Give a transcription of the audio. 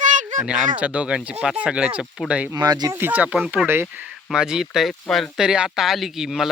आणि आमच्या दोघांची पाच सगळ्याच्या पुढं आहे. माझी तिच्या पण पुढे आहे, माझी इथं आहे, पण तरी आता आली की मला.